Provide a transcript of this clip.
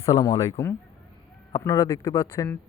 আসসালামু আলাইকুম। আপনারা দেখতে পাচ্ছেন।